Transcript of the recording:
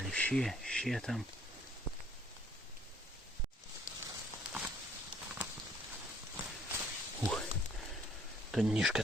Ще там. Ух, то ніжка.